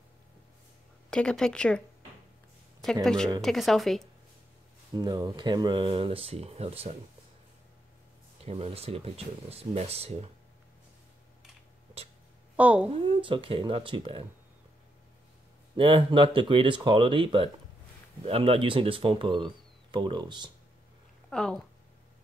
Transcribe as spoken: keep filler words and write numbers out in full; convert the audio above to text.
Take a picture. Take a picture. Camera. Take a selfie. No, camera, let's see. How does that? Camera, let's take a picture of this mess here. Oh. It's okay, not too bad. Yeah, not the greatest quality, but I'm not using this phone for photos. Oh.